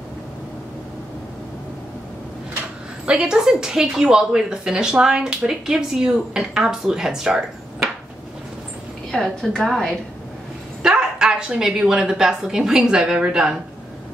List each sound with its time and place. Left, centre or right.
3.1 s a woman's voice: centre
9.1 s a woman's voice: centre
10.8 s speech: centre